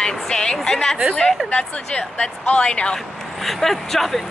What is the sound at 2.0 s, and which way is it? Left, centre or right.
Speech, left.